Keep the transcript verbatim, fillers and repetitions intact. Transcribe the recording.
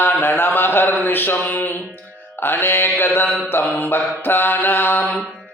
கஜானனமஹர்நிஷம் அநேகதந்தம் பக்தானாம்.